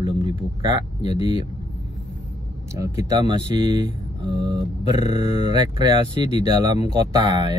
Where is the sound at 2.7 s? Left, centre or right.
Centre.